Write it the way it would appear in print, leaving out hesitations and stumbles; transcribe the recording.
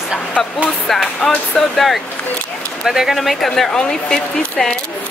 Pupusa. Oh, it's so dark. But they're gonna make them. They're only 50 cents.